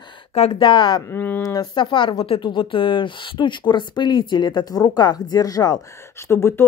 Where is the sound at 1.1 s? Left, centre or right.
Left.